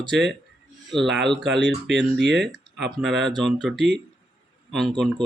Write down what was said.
হচ্ছে লাল কালির পেন দিয়ে আপনারা যন্ত্রটি অঙ্কন।